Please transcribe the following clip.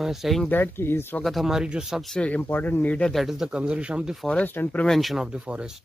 Saying that कि इस वक्त हमारी जो सबसे इम्पोर्टेंट नीड है, that is the conservation of the forest and prevention of the forest.